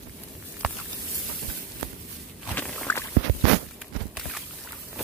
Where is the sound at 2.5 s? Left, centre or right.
Centre.